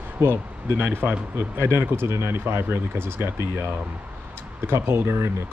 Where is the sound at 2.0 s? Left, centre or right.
Right.